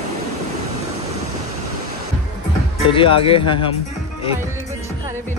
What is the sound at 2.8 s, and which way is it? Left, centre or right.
Speech, centre.